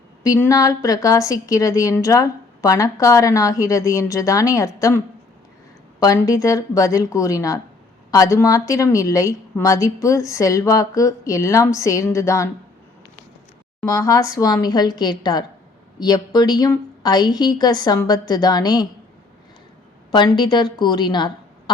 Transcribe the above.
பின்னால் பிரகாசிக்கிறது என்றால் பணக்காரனாகிறது என்றுதானே அர்த்தம்? பண்டிதர் பதில் கூறினார். அது மாத்திரம் இல்லை, மதிப்பு, செல்வாக்கு எல்லாம் சேர்ந்துதான். மகாசுவாமிகள் கேட்டார். எப்படியும் ஐஹிக சம்பத்துதானே? பண்டிதர் கூறினார்.